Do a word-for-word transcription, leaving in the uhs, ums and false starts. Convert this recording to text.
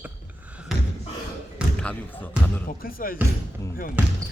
답이 없어 가늘은. 더 큰 사이즈 음. 회원이.